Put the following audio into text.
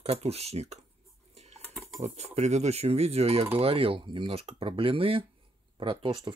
Катушечник. Вот в предыдущем видео я говорил немножко про блины, про то, что в